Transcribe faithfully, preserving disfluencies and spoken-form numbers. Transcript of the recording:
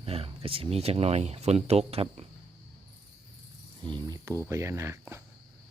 น้ำก็สิมีจักหน่อยฝนตกครับ นี่มีปูพญานาค